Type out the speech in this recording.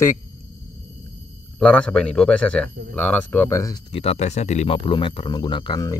Laras apa ini? 2 PSS ya? Laras 2 PSS kita tesnya di 50 meter menggunakan.